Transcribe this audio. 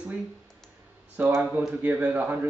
So I'm going to give it 100.